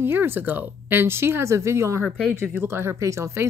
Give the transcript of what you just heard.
Years ago. And she has a video on her page. If you look at her page on Facebook,